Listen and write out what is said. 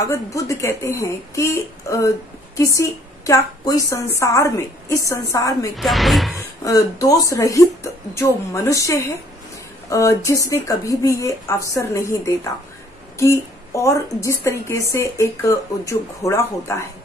तथागत बुद्ध कहते हैं कि क्या कोई संसार में, इस संसार में क्या कोई दोष रहित जो मनुष्य है जिसने कभी भी ये अवसर नहीं देता कि, और जिस तरीके से एक जो घोड़ा होता है।